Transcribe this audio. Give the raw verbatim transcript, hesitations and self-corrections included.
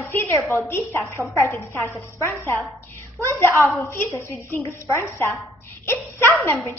Considerable distance compared to the size of sperm cell. Once the ovum fuses with a single sperm cell, its cell membrane.